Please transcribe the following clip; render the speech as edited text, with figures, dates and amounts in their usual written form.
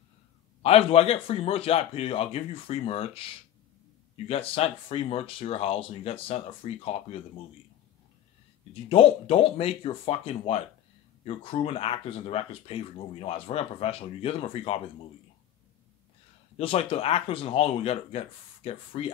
Do I get free merch? Yeah, Peter, I'll give you free merch. You get sent free merch to your house, and you get sent a free copy of the movie. You don't make your fucking what? Your crew and actors and directors pay for your movie. No, it's very unprofessional. You give them a free copy of the movie. Just like the actors in Hollywood get free